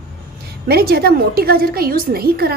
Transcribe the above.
मैंने ज़्यादा मोटी गाजर का यूज़ नहीं करा।